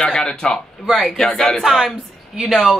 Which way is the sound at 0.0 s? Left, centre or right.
Centre.